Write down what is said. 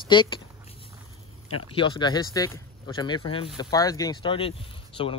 Stick. And he also got his stick, which I made for him. The fire is getting started, so we're going to